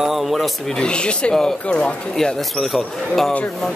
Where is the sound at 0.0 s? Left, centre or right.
Centre.